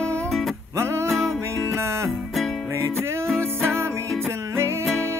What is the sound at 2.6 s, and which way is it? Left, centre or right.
Music, right.